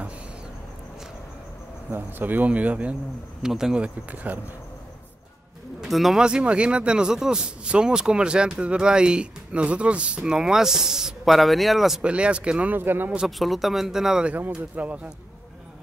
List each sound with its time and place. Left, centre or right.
1.9 s speech: right
3.4 s a man's voice: centre; by 4.4 s right
5.8 s speech: centre
6.2 s a man's voice: centre
12.0 s speech: centre
12.7 s speech: right
13.4 s speech: centre
14.5 s speech: right